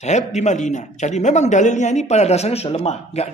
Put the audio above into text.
Di Madinah. Jadi memang dalilnya ini pada dasarnya sudah lemah, nggak.